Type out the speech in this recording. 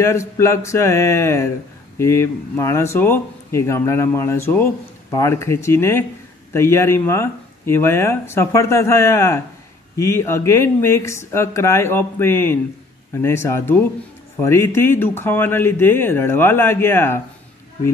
Plucks hair. એ માણસો, એ ગામડાના માણસો વાળ ખેંચીને તૈયારીમાં એવા સફળતા થયા. He again makes a cry of pain. અને સાધુ ફરીથી દુખાવાના લીધે રડવા લાગ્યા.